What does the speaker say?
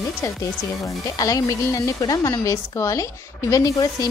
చాలా టేస్టీగా కూడా ఉంటాయి. అలాగే మిగిలినన్నీ కూడా మనం వేసుకోవాలి. ఇవన్నీ కూడా సేమ్.